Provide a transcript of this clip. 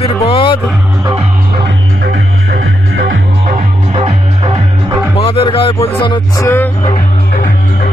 বাঁধ, বাঁধের গায়ে পজিশন হচ্ছে।